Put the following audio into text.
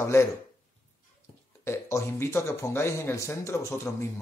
Tablero. Os invito a que os pongáis en el centro vosotros mismos.